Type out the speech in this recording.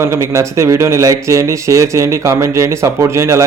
కనుక మీకు నచ్చితే వీడియోని లైక్ చేయండి, షేర్ చేయండి, కామెంట్ చేయండి, సపోర్ట్ చేయండి. అలాగే.